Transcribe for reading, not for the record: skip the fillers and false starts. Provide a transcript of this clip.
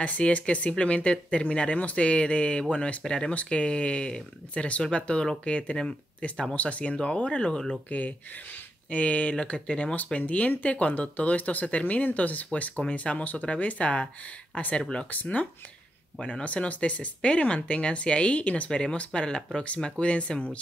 Así es que simplemente terminaremos bueno, esperaremos que se resuelva todo lo que estamos haciendo ahora, lo que tenemos pendiente. Cuando todo esto se termine, entonces pues comenzamos otra vez a hacer vlogs, ¿no? Bueno, no se nos desespere, manténganse ahí y nos veremos para la próxima. Cuídense mucho.